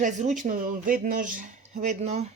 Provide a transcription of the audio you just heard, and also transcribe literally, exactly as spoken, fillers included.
Зручно, видно ж, видно.